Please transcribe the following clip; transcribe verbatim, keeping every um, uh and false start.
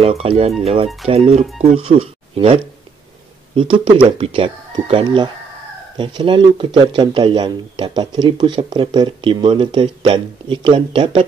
Kalau kalian lewat jalur khusus. Ingat, YouTuber yang bijak bukanlah yang selalu kejar jam tayang, dapat seribu subscriber, dimonetize dan iklan dapat.